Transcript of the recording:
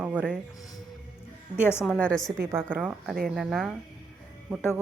ஒரு வித்தியாசமான ரெசிபி பார்க்குறோம். அது என்னென்னா, முட்டைகோஸ்.